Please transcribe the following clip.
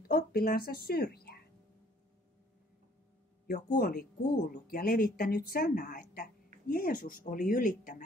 Oppilaansa syrjään. Joku oli kuullut ja levittänyt sanaa, että Jeesus oli ylittämässä.